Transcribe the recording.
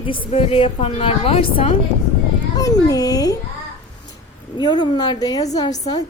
Kedisi böyle yapanlar varsa anne yorumlarda yazarsa.